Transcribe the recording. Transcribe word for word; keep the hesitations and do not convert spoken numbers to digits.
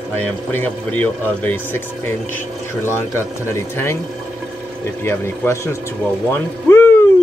I am putting up a video of a six inch Sri Lanka Tenneti Tang. If you have any questions, two oh one. Woo!